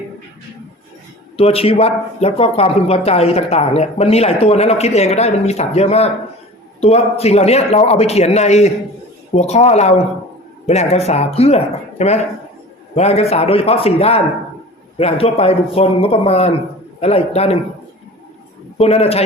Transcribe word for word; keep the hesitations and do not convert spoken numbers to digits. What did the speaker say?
ตัวชี้วัดแล้วก็ความพึงพอใจต่างๆเนี่ยมันมีหลายตัวนะเราคิดเองก็ได้มันมีศัพท์เยอะมาก ตัวสิ่งเหล่านี้เราเอาไปเขียนใน หัวข้อเราบริหารการศึกษาเพื่อใช่ไหม บริหารการศึกษาโดยเฉพาะสี่ด้าน บริหารทั่วไปบุคคลงบประมาณอะไรอีกด้านหนึ่ง พวกนั้นใช้